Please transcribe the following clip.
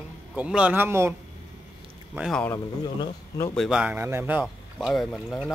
Cũng lên Half Moon. Mấy hồ này mình cũng vô nước, nước bị vàng nè anh em thấy không? Bởi vậy mình.